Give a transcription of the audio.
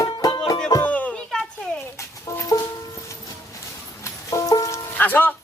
খবর দেব। ঠিক আছে। আসো।